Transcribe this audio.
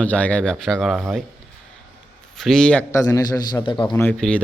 জায়গায় ব্যবসা করা হয়। ফ্রি একটা জিনিসের সাথে কখনোই ফ্রি।